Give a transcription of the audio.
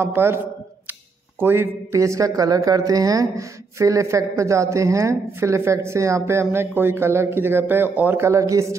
पर कोई पेज का कलर करते हैं, फिल इफेक्ट पे जाते हैं। फिल इफेक्ट से यहाँ पे हमने कोई कलर की जगह पे और कलर की।